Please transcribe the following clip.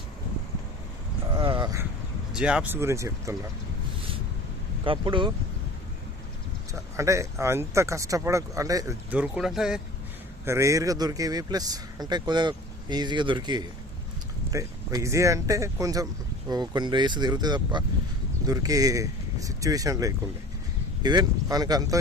Jobs గురించి చెప్తున్నా. ఒకప్పుడు అంటే అంత అంటే దొరుకుడు అంటే రేర్గా దొరికేవి, ప్లస్ అంటే కొంచెం ఈజీగా దొరికేవి. అంటే ఈజీ అంటే కొంచెం కొన్ని డేస్ తిరిగితే తప్ప దొరికే సిచ్యువేషన్ లేకుండే. ఈవెన్ మనకు అంత.